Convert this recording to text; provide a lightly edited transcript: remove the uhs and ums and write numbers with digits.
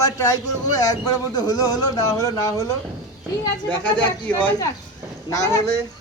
Try করবো, একবারের মধ্যে হলো হলো, না হলো না হলো। ঠিক আছে, দেখা যাক কি হয়। না হলে।